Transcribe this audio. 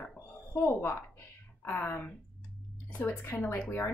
A whole lot. So it's kind of like we are.